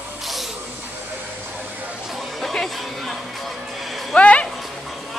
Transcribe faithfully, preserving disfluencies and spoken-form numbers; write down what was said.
Okay. What?